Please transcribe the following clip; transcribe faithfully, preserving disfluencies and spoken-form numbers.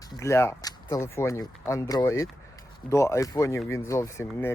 Для телефонів Android. До айфонів він зовсім не.